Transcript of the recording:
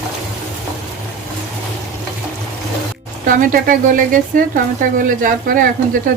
টমেটোটা গলে গেছে। টমেটো গলে যাওয়ার পরে এখন যেটা